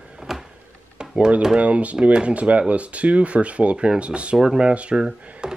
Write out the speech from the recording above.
War of the Realms, New Agents of Atlas 2, first full appearance of Swordmaster.